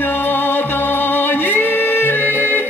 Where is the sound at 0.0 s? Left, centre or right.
Left.